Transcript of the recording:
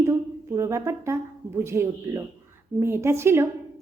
পুরো ব্যাপারটা বুঝে উঠল। মেয়েটা ছিল।